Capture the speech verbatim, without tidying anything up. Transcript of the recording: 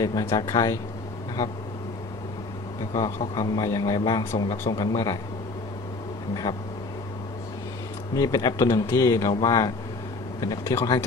มาจากใครนะครับ แล้วก็ข้อความมาอย่างไรบ้างส่งรับส่งกันเมื่อไหร่ เห็นไหมครับ นี่เป็นแอปตัวหนึ่งที่เราว่า เป็นแอปที่ค่อนข้าง